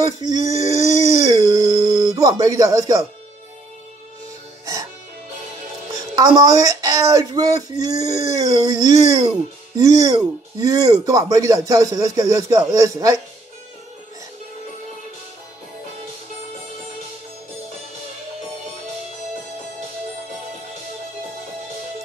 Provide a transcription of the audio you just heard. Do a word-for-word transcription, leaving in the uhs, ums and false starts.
With you. Come on, break it down. Let's go. I'm on the edge with you, you, you, you. Come on, break it down. Tell us, let's go, let's go. Listen, hey.